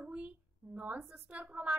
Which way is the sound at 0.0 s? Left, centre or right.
Centre.